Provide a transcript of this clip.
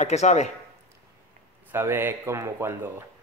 ¿A qué sabe? Sabe como cuando.